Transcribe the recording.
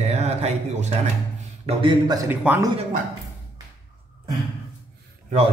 Sẽ thay cái ổ xả này. Đầu tiên chúng ta sẽ đi khóa nước nha các bạn. Rồi.